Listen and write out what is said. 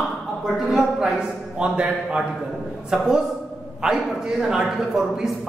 A particular price on that article. Suppose I purchase an article for rupees.